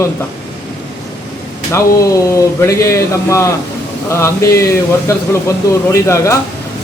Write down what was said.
ಅಂತ ನಾವು ಬೆಳಗ್ಗೆ ನಮ್ಮ ಅಂಗಡಿ ವರ್ಕರ್ಸ್ಗಳು ಬಂದು ನೋಡಿದಾಗ.